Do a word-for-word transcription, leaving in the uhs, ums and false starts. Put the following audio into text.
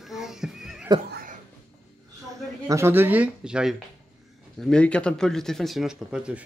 Chandelier. Un chandelier? J'arrive. Mais écarte un peu le téléphone, sinon je peux pas te.